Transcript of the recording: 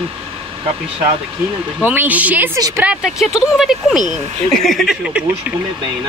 Caprichado aqui, né? Vamos encher esses pratos aqui, todo mundo vai ter que comer, hein? Todo mundo encher o bucho e comer bem, né?